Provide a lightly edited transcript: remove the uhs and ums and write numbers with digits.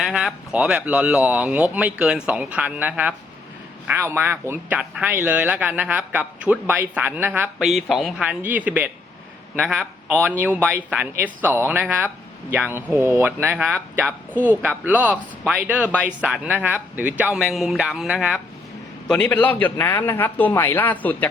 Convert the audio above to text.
นะครับ ขอแบบหล่อๆ งบไม่เกิน 2,000 นะครับ อ้าวมาผมจัดให้เลยแล้วกันนะครับ กับชุดไบสันนะครับ ปี 2021 นะครับ All New Bison S2 นะครับ อย่างโหดนะครับ จับคู่กับรอก Spider Bison นะครับ หรือเจ้าแมงมุมดำนะครับ ตัวนี้เป็นรอกหยดน้ำนะครับ ตัวใหม่ล่าสุดจาก